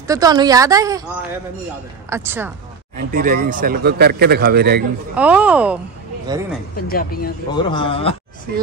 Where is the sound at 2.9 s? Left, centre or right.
Right.